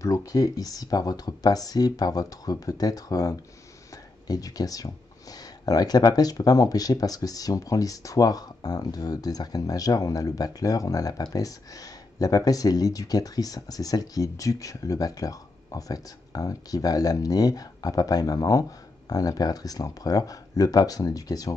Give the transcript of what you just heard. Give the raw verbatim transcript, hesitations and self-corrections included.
Bloqué ici par votre passé, par votre peut-être euh, éducation. Alors avec la papesse, je ne peux pas m'empêcher parce que si on prend l'histoire, hein, de, des arcanes majeures, on a le bateleur, on a la papesse. La papesse est l'éducatrice, c'est celle qui éduque le bateleur, en fait, hein, qui va l'amener à papa et maman, hein, l'impératrice, l'empereur, le pape, son éducation.